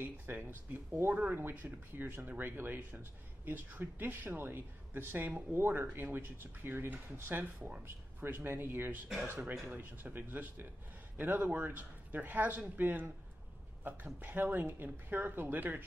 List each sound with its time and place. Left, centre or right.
0.0 s speech: right